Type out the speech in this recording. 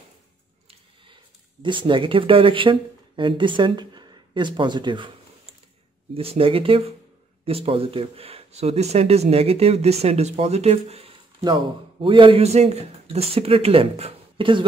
This negative direction and this end is positive. This negative, this positive. So this end is negative, this end is positive. Now we are using the spirit lamp. It is